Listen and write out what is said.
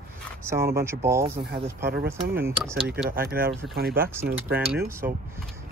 Selling a bunch of balls and had this putter with him, and he said I could have it for 20 bucks, and it was brand new. So.